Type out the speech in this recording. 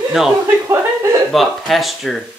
No. Like what? But pasture.